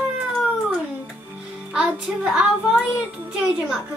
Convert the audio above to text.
I'll roi y dojo mat.